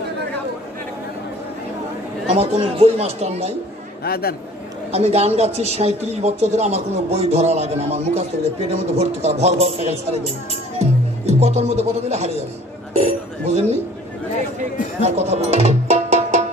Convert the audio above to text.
আমার কোনো বই মাস্টার নাই। আমি গান গাচ্ছি 37 বছর ধরে, আমার কোনো বই ধরা লাগে না, আমার মুখাস্ত করে পেটের মধ্যে ভর্তি করা, ভর ভর করে ছাড়ে দেবে, কিন্তু কথার মধ্যে কথা দিলে হারিয়ে যাবে, বুঝেননি? আর কথা বলবো।